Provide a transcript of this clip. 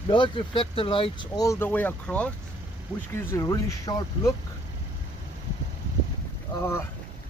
Those reflector lights all the way across, which gives a really sharp look.